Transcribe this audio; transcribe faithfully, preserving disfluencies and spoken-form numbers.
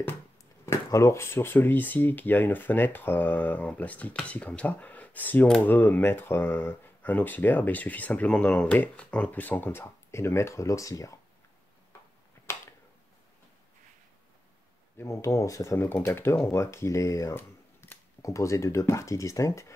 Alors sur celui-ci qui a une fenêtre euh, en plastique ici comme ça, si on veut mettre un, un auxiliaire, ben, il suffit simplement de l'enlever en le poussant comme ça et de mettre l'auxiliaire. Démontons ce fameux contacteur, on voit qu'il est composé de deux parties distinctes.